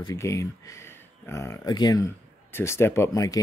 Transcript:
Game. Again, to step up my game.